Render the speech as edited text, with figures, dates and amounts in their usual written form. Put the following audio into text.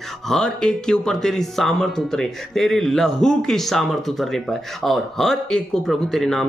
हर एक के ऊपर तेरी सामर्थ उतरे, तेरे लहू की सामर्थ उतरने पाए और हर एक को प्रभु तेरे नाम।